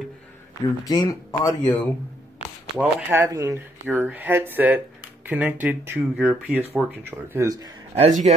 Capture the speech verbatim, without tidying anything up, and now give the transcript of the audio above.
Your game audio while having your headset connected to your P S four controller, because as you guys